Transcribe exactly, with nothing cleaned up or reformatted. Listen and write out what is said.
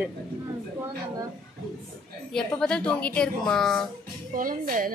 எப்ப பார்த்தாலும் தூங்கிட்டே இருக்குமா? குழந்தை.